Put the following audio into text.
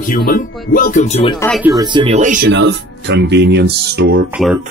Human, welcome to an accurate simulation of Convenience store clerk.